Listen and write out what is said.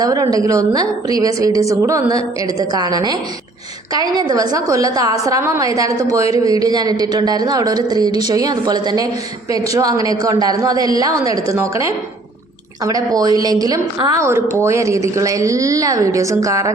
അവരുണ്ടെങ്കിൽ ഒന്ന് പ്രീവിയസ് വീഡിയോസും കൂടെ ഒന്ന് എടുത്ത് കാണണേ. കഴിഞ്ഞ ദിവസം കൊല്ലത്ത് ആശ്രാമ മൈതാനത്ത് പോയൊരു വീഡിയോ ഞാൻ ഇട്ടിട്ടുണ്ടായിരുന്നു. അവിടെ ഒരു 3D ഷോയും അതുപോലെ തന്നെ പെറ്റ് ഷോ അങ്ങനെയൊക്കെ ഉണ്ടായിരുന്നു. അതെല്ലാം ഒന്ന് എടുത്ത് നോക്കണേ. അവിടെ പോയില്ലെങ്കിലും ആ ഒരു പോയ രീതിക്കുള്ള എല്ലാ വീഡിയോസും.